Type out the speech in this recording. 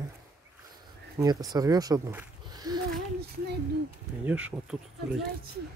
Нет, сорвешь одну? Да, я найду. Идешь вот тут вроде.